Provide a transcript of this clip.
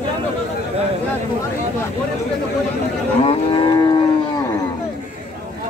(no speech)